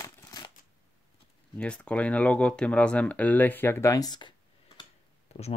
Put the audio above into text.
Jest kolejne logo, tym razem Lechia Gdańsk. To już